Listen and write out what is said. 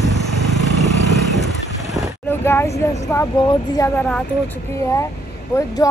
Hello guys, देख सकते हो आप बहुत ही ज़्यादा रात हो चुकी है। वो जो।